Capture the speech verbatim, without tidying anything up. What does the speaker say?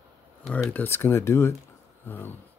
All right, that's gonna do it. Um,